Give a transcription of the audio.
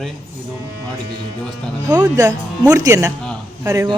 ಇದು ಮಾಡಿದೆ ಈ ದೇವಸ್ಥಾನ. ಹೌದಾ? ಮೂರ್ತಿಯನ್ನ? ಹಾ. ಅರೆ.